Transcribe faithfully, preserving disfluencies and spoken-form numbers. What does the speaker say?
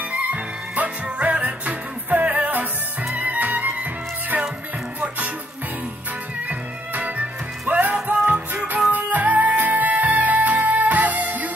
But you're ready to confess. Tell me what you need. Welcome to burlesque. You